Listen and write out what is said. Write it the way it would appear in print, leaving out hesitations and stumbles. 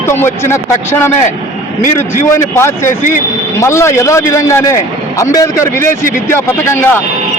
వచ్చిన తక్షణమే మీరు జీవోని పాస్ చేసి మళ్ళా యథావిధంగానే అంబేద్కర్ విదేశీ విద్యా పథకంగా.